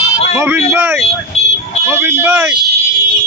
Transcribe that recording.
মবিন ভাই, মবিন ভাই।